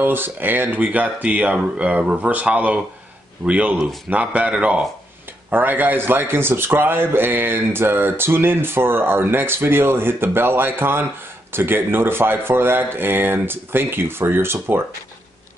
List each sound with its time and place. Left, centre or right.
0.0 s a man's voice: right
5.5 s a man's voice: right